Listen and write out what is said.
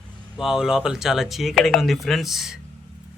Wow, లోపల చాలా చీకటిగా ఉంది ఫ్రెండ్స్.